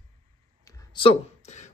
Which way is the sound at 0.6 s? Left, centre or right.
Centre.